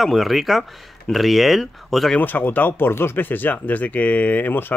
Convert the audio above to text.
Muy rica. Riel, otra que hemos agotado por dos veces ya, desde que hemos